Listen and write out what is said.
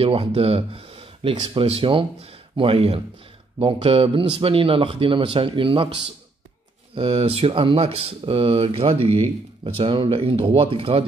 واحد l'expression معين. Donc بالنسبة لينا لا خدينا مثلا un axe sur un axe gradué مثلا ولا une droite.